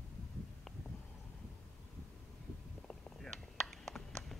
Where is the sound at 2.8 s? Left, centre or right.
Centre.